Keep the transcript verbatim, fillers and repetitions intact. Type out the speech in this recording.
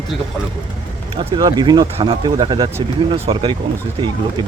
Follow করবে। আজকে দাদা বিভিন্ন থানাতেও দেখা যাচ্ছে, বিভিন্ন সরকারি কর্মসূচিতে এইগুলোকে।